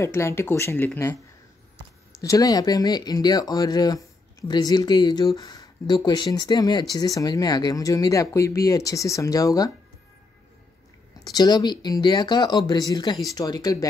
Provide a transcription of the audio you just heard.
Atlantic ocean लिखना है। तो चलो यहाँ पे हमें इंडिया और ब्राज़ील के ये जो दो क्वेश्चंस थे हमें अच्छे से समझ में आ गए। मुझे उम्मीद है आपको भी ये अच्छे से समझा होगा। तो चलो अभी इंडिया का और ब्राज़ील का हिस्टोरिकल।